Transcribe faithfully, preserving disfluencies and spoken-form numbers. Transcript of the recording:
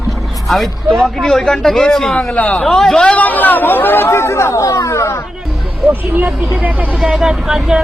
আমি তোমাকে নিয়ে ওই গানটা গেয়েছি। বাংলা। জয় বাংলা। ও সিনিয়র দিকে দেখ একটা জায়গা আছে। কালকে।